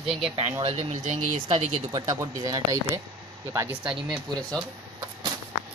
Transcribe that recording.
जाएंगे, pant model भी मिल जाएंगे। इसका देखिए दुपट्टा बहुत डिजाइनर टाइप है, ये पाकिस्तानी में पूरे सब।